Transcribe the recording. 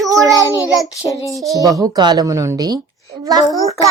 చూడని రక్షించి బహుకాలము నుండి. బహు.